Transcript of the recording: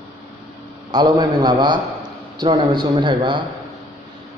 အားလုံးပဲမင်္ဂလာပါ။ကျွန်တော်နာမည်စိုးမင်းထိုက်ပါ။